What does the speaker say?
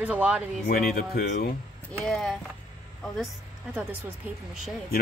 There's a lot of these. Winnie the Pooh. Yeah. Oh, this, I thought this was paper mache.